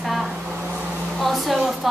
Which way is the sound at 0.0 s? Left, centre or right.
Centre.